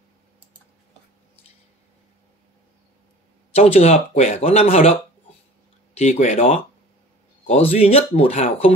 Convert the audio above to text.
Trong trường hợp quẻ có 5 hào động thì quẻ đó có duy nhất một hào không.